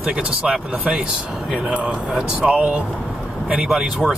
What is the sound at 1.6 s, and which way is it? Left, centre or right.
Speech, right.